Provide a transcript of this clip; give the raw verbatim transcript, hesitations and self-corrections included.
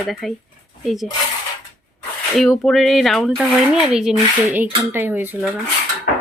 দেখাই, এই যে এই ওপরের এই রাউন্ডটা হয়নি, আর এই যে নিচে এইখানটাই হয়েছিল না।